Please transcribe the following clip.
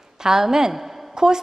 다음은 core.